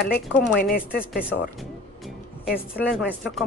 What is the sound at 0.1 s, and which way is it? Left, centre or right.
Speech, left.